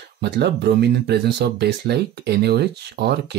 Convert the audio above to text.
मतलब bromine in presence of base like NaOH और